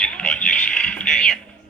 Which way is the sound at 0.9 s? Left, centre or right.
Centre.